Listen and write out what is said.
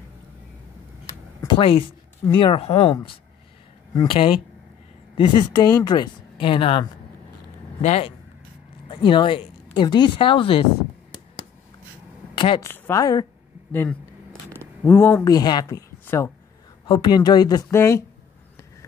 placed near homes. Okay? This is dangerous. And that, you know, if these houses catch fire, then we won't be happy. So, hope you enjoyed this day.